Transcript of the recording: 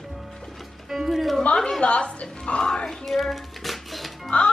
Mommy lost an R here.